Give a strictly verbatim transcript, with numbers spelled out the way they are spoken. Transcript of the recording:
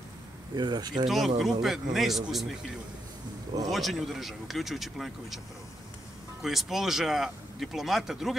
I to od grupe neiskusnih ljudi u vođenju države, uključujući Plenkovića prvog, koji je s položaja diplomata druge.